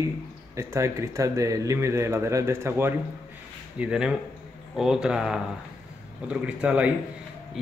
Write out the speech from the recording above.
Está el cristal del límite lateral de este acuario y tenemos otro cristal ahí.